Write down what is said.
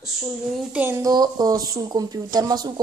Sul Nintendo o sul computer, ma sul